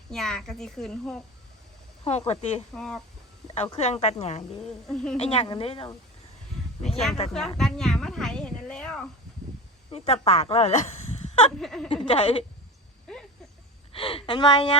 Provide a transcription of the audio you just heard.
หญ้าก็สิขึ้นหก หกว่าติ หก เอาเครื่องตัดหญ้าดิไอ้หยากกันเด้เรามีเครื่องตัดหญ้า เครื่องตัดหญ้ามาไถเห็นนั่นแล้ว นี่แต่ปากแล้วเหรอ ใจเห็นไหมย